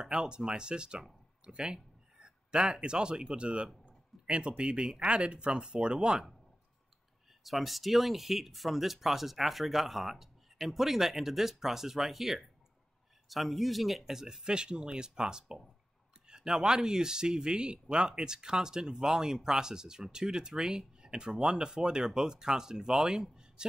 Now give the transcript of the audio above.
Else in my system, okay? That is also equal to the enthalpy being added from 4 to 1. So I'm stealing heat from this process after it got hot and putting that into this process right here. So I'm using it as efficiently as possible. Now, why do we use CV? Well, it's constant volume processes. From 2 to 3 and from 1 to 4, they were both constant volume.